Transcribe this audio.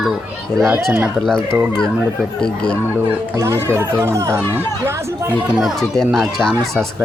ఇలా చిన్నపిల్లలతో గేములు పెట్టి గేములు అవి పెడుతూ ఉంటాను. మీకు నచ్చితే నా ఛానల్ సబ్స్క్రైబ్.